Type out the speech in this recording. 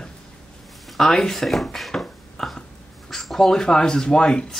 I think qualifies as white.